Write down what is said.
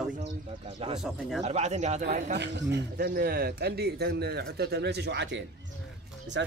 በቃ፣ ደሓን። ኣርባዕተ እንዲኻ ተባሂልካ። እተን ቀንዲ፣ እተን ሕቶ እተን መልሲ ሸውዓተ እየን። ንሳተን።